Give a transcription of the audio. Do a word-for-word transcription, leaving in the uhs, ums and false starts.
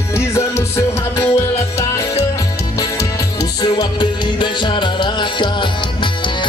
Pisa no seu rabo, ela taca. O seu apelido é Jararaca.